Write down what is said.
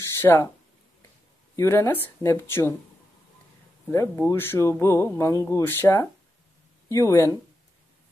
ಶ, Uranus, Neptune. ಅಂದರೆ ಬು ಶು ಬು ಮಂಗು ಶ UN.